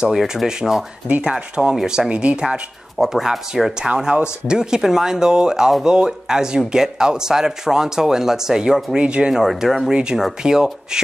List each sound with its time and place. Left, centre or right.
0.1 s speech: centre
9.3 s speech: centre